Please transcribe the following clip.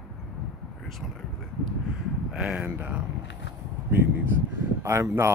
There is one over there. And mutineys. No,